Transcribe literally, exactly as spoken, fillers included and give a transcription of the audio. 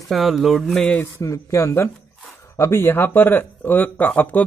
Load नहीं है इसके अंदर। अभी यहाँ पर आपको।